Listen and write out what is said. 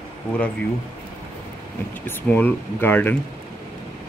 पूरा view, small garden.